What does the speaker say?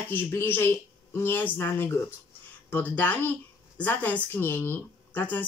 Jakiś bliżej nieznany gród. Poddani zatęsknieni.